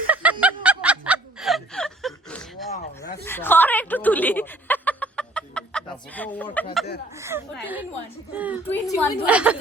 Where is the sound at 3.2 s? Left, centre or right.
Centre.